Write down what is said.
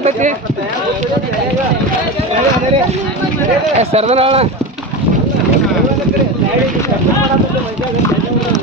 ಸರ್ದನ.